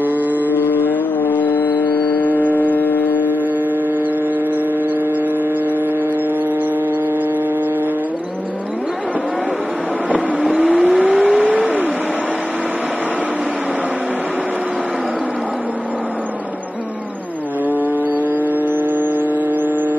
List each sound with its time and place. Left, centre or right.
0.0 s vehicle: right
0.6 s a sound: left
10.0 s vehicle: right
17.6 s vehicle: right